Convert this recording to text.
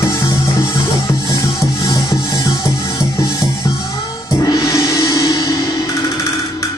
(no speech)